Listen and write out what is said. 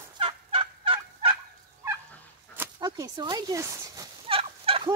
Okay, so I just put